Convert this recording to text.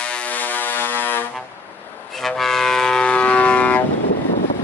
(no speech)